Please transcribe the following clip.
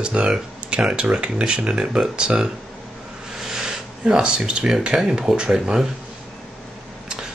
There's no character recognition in it, but yeah, it seems to be okay in portrait mode.